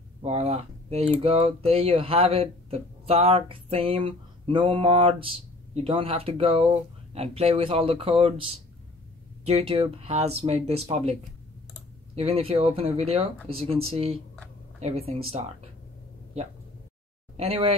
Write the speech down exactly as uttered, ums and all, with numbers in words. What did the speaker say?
Voila, there you go, there you have it, the dark theme, no mods. You don't have to go and play with all the codes. YouTube has made this public. Even if you open a video, as you can see, everything's dark. Yeah. Anyway.